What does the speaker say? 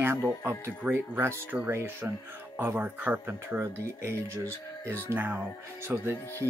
Candle of the great restoration of our Carpenter of the Ages is now, so that he